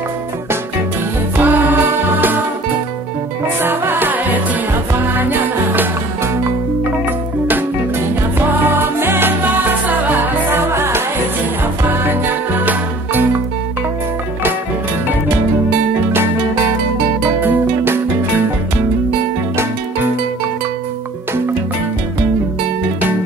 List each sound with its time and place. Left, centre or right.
1.3 s music: right
3.6 s music: right
8.4 s music: right
17.4 s music: right